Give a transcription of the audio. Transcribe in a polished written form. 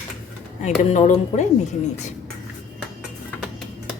একদম নরম করে মেখে নিয়েছি।